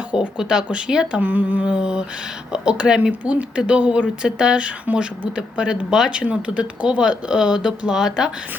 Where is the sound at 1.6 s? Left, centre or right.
Right.